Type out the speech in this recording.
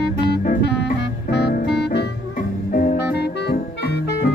(no speech)